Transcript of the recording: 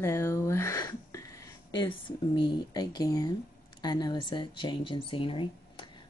Hello, it's me again. I know it's a change in scenery.